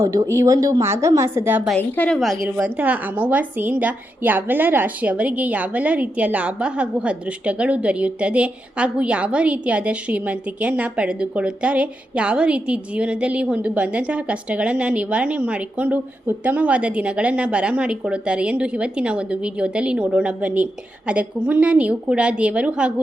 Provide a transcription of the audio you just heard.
ಹೌದು, ಈ ಒಂದು ಮಾಘ ಮಾಸದ ಭಯಂಕರವಾಗಿರುವಂತಹ ಅಮಾವಾಸ್ಯೆಯಿಂದ ಯಾವೆಲ್ಲ ರಾಶಿಯವರಿಗೆ ಯಾವೆಲ್ಲ ರೀತಿಯ ಲಾಭ ಹಾಗೂ ಅದೃಷ್ಟಗಳು ದೊರೆಯುತ್ತದೆ ಹಾಗೂ ಯಾವ ರೀತಿಯಾದ ಶ್ರೀಮಂತಿಕೆಯನ್ನು ಪಡೆದುಕೊಳ್ಳುತ್ತಾರೆ, ಯಾವ ರೀತಿ ಜೀವನದಲ್ಲಿ ಒಂದು ಬಂದಂತಹ ಕಷ್ಟಗಳನ್ನು ನಿವಾರಣೆ ಮಾಡಿಕೊಂಡು ಉತ್ತಮವಾದ ದಿನಗಳನ್ನು ಬರಮಾಡಿಕೊಳ್ಳುತ್ತಾರೆ ಎಂದು ಇವತ್ತಿನ ಒಂದು ವಿಡಿಯೋದಲ್ಲಿ ನೋಡೋಣ ಬನ್ನಿ. ಅದಕ್ಕೂ ಮುನ್ನ ನೀವು ಕೂಡ ದೇವರು ಹಾಗೂ